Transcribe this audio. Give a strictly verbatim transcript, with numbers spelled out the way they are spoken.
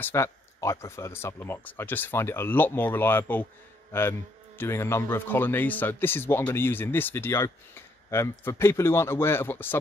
Fat, I prefer the Sublimox. I just find it a lot more reliable um, doing a number of colonies. So this is what I'm going to use in this video. Um, for people who aren't aware of what the